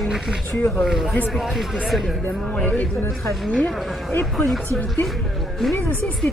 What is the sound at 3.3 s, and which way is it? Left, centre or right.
Speech, centre.